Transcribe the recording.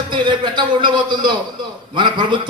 రేపు ఎట్లా ఉండబోతుందో మన ప్రభుత్వం.